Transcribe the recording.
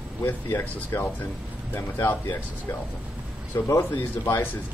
with the exoskeleton than without the exoskeleton. So both of these devices